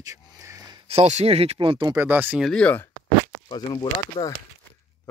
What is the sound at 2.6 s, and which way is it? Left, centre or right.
Speech, centre.